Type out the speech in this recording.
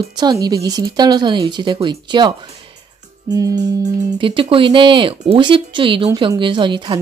5,222달러 선에 유지되고 있죠. 비트코인의 50주 이동평균선이 단